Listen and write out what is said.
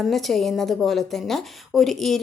ചെയ്യുന്നത് പോലെ തന്നെ ഒരു